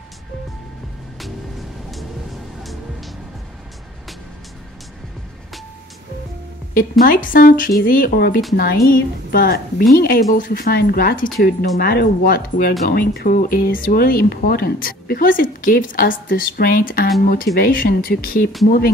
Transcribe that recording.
It might sound cheesy or a bit naive, but being able to find gratitude no matter what we are going through is really important because it gives us the strength and motivation to keep moving.